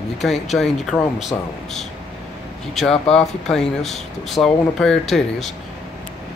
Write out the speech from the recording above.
You can't change your chromosomes. You chop off your penis, sew on a pair of titties.